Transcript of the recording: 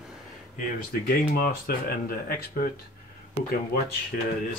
Here is the game master and the expert who can watch this.